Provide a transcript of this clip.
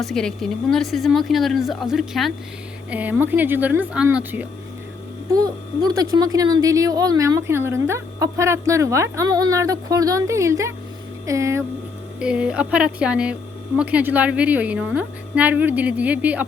Gerektiğini, bunları sizin makinelerinizi alırken makinecileriniz anlatıyor. Buradaki makinenin deliği olmayan makinelerinde aparatları var ama onlarda kordon değil de aparat, yani makineciler veriyor yine onu. Nervür dili diye bir